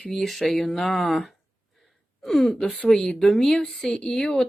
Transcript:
Вішаю на своїй домівці і от.